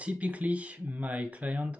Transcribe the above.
Typically, my clients